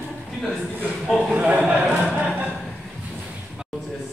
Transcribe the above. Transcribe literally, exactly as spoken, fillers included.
Kinder, das Mikrofon. Es.